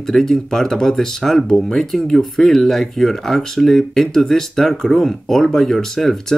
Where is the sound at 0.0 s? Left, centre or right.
Centre.